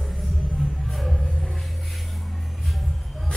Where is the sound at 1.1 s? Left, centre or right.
Left.